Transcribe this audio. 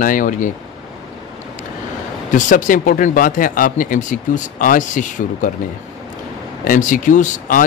और ये जो सबसे इम्पोर्टेंट बात है, आपने MCQs आज से शुरू करने हैं। MCQs आज।